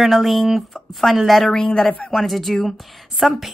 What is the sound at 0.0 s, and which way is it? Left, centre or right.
A woman's voice, centre.